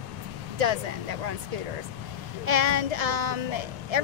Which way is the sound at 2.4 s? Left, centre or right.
Right.